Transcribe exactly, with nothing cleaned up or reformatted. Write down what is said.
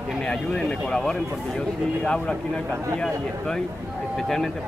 Que me ayuden, me colaboren, porque yo sí hablo aquí en la alcaldía y estoy especialmente.